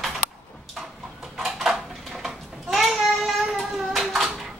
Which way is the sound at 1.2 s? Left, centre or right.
Centre.